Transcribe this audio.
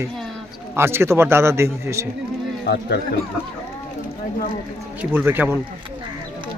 আজকে তোমার দাদা দেহ এসেছে, আজকাল কি বলবে, কেমন?